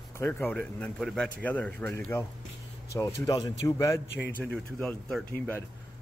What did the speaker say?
Clear coat it and then put it back together. It's ready to go. So 2002 bed changed into a 2013 bed.